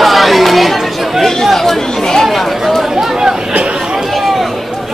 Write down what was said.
Dai!